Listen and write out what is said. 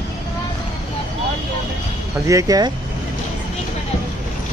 हाँ जी, ये क्या है?